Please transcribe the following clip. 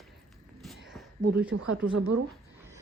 Буду йти в хату заберу.